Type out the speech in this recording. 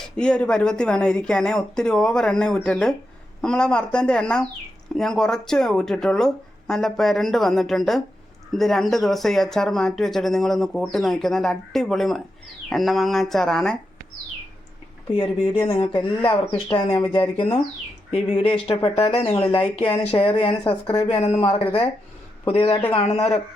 ഈ ഒരു പരുവത്തിൽ വേണം ഇരിക്കാനേ. ഒത്തിരി ഓവർ എണ്ണ ഊറ്റല്. നമ്മൾ ആ വറുത്തതിന്റെ എണ്ണ ഞാൻ കുറച്ചേ ഊറ്റിട്ടുള്ളൂ. നല്ല പെരണ്ട് വന്നിട്ടുണ്ട്. ഇത് 2 ദിവസം ഈ അച്ചാർ മാറ്റി വെച്ചിട്ട് നിങ്ങളൊന്ന് കൂട്ടി നോക്കിയാൽ നല്ല അടിപൊളി എണ്ണമാങ്ങ അച്ചാറാണ്. അപ്പോൾ ഈ ഒരു വീഡിയോ നിങ്ങൾക്ക് എല്ലാവർക്കും ഇഷ്ടമായെന്ന് ഞാൻ വിചാരിക്കുന്നു. ഈ വീഡിയോ ഇഷ്ടപ്പെട്ടാൽ നിങ്ങൾ ലൈക്ക് ചെയ്യാനും ഷെയർ ചെയ്യാനും സബ്സ്ക്രൈബ് ചെയ്യാനൊന്നും മറക്കരുത്. പുതിയതായിട്ട് കാണുന്നവരൊക്കെ.